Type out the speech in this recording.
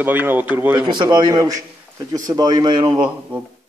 Bavíme o turbovém. Teď už se bavíme jenom o.